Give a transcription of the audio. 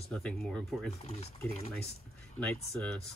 There's nothing more important than just getting a nice night's